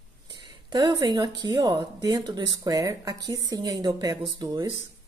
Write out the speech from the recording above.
Então, eu venho aqui, ó, dentro do square, aqui sim ainda eu pego os dois.